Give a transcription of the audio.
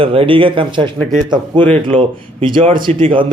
రెడీగా కన్స్ట్రక్షన్కి తక్కువ రేట్లో విజయవాడ సిటీకి.